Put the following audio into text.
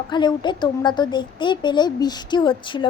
সকালে উঠে তোমরা তো দেখতেই পেলে বৃষ্টি হচ্ছিল।